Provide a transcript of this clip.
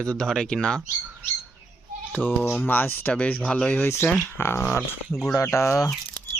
ধরে কি না। তো মাছটা বেশ ভালোই হয়েছে, আর গুঁড়াটা।